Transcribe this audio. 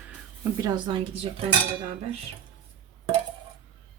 Birazdan gidecek benimle beraber.